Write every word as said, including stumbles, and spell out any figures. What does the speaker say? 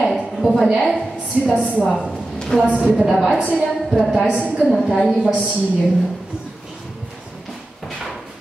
Поваляев Святослав. Класс преподавателя Протасенко Натальи Васильевны.